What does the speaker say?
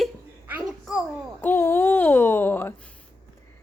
아니, 꽃. 꽃.